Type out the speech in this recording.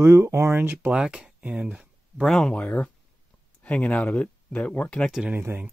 Blue, orange, black, and brown wire hanging out of it that weren't connected to anything.